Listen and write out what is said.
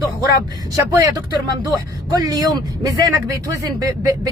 غراب. شابوه يا دكتور ممدوح، كل يوم ميزانك بيتوزن.